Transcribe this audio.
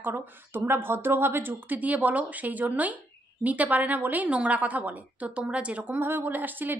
করো, তোমরা ভদ্রভাবে যুক্তি দিয়ে বলো, সেই জন্যই নিতে পারে না বলেই নোংরা কথা বলে। তো তোমরা যেরকমভাবে বলে আসছিলে।